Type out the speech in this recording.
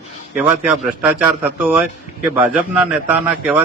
કહેવાથી આ ભ્રષ્ટાચાર થતો હોય કે ભાજપના નેતાના કહેવા.